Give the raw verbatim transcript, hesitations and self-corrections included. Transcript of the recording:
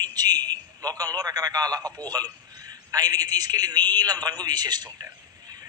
గురించి లోకంలో రకరకాల అపోహలు. ఆయనకి తీసుకెళ్లి నీలం రంగు వేసేస్తూ ఉంటారు.